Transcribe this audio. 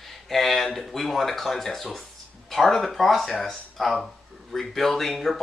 And we want to cleanse that. So part of the process of rebuilding your